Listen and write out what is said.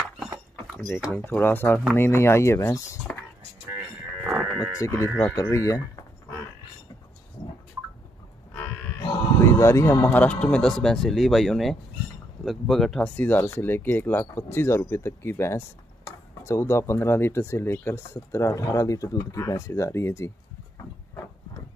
देख लें, थोड़ा सा नई नई आई है भैंस, बच्चे के लिए थोड़ा कर रही है। तो ये जा रही है महाराष्ट्र में 10 भैंसें ली भाइयों ने, लगभग 88,000 से लेके 1,25,000 रुपये तक की भैंस, 14-15 लीटर से लेकर 17-18 लीटर दूध की भैंसें जा रही है जी।